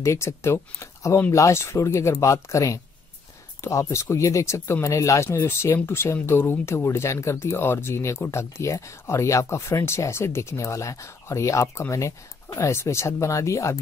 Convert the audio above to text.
देख सकते हो। अब हम लास्ट फ्लोर की अगर बात करें तो आप इसको ये देख सकते हो, मैंने लास्ट में जो same to same दो रूम थे वो डिजाइन कर दिए और जीने को ढक दिया है। और ये आपका फ्रंट से ऐसे दिखने वाला है। और ये आपका मैंने इस पे छत बना दी। अब।